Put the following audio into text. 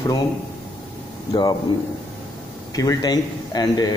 From the fuel tank and